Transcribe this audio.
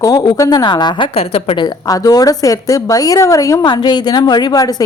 உகந்த நாளாக கருதப்படுது. அதோடு சேர்த்து பைரவரையும் அன்றைய தினம் வழிபாடு.